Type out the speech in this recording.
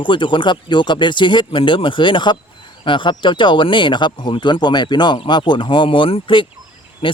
คุณทุกคนครับ อยู่กับเดชซีเฮดเหมือนเดิมเหมือนเคยนะครับ ครับ เจ๊าๆ วันนี้นะครับ ผมจวนป้อแม่ปี้น้องมาพ่นฮอร์โมนพริก ใน